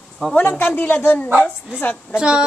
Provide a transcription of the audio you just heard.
Okay. Walang kandila doon, no? Sa